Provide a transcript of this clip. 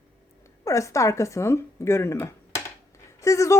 Burası da arkasının görünümü. Sizi zor